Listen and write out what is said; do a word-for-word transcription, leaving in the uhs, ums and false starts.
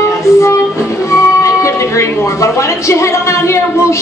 Yes. I couldn't agree more. But why don't you head on out here? We'll